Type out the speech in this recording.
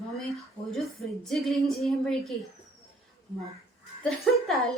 ഒരു fridge clean ചെയ്യുമ്പോഴേക്ക് മൊത്തം തല.